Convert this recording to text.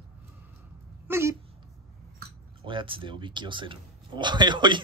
麦。おやつでおびき寄せる。おいおい。